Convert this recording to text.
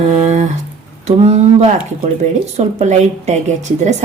ತುಂಬ ಹಾಕಿಕೊಳ್ಬೇಡಿ, ಸ್ವಲ್ಪ ಲೈಟಾಗಿ ಹಚ್ಚಿದರೆ.